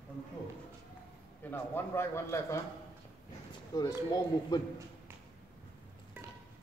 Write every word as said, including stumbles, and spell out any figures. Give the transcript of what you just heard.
Control. Okay, now one right, one left, huh? So there's more movement.